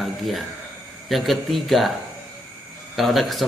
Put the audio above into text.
Bahagia. Yang ketiga, kalau ada